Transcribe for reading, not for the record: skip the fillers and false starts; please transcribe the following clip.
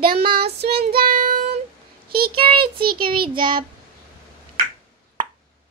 The mouse went down, hickory dickory dock.